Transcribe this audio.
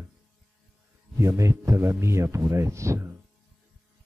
Io metto la mia purezza.